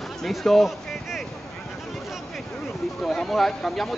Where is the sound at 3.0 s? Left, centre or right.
Centre.